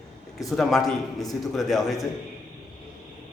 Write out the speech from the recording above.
কিছুটা মাটি মিশ্রিত করে দেওয়া হয়েছে।